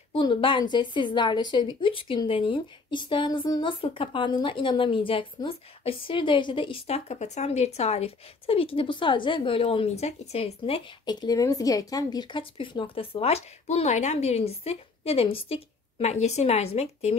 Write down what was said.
Bunu bence sizlerle şöyle bir 3 gün deneyin. İştahınızın nasıl kapandığına inanamayacaksınız. Aşırı derecede iştah kapatan bir tarif. Tabii ki de bu sadece böyle olmayacak. İçerisine eklememiz gereken birkaç püf noktası var. Bunlardan birincisi ne demiştik? Yeşil mercimek demiştik.